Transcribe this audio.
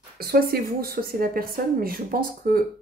Soit c'est vous, soit c'est la personne, mais je pense que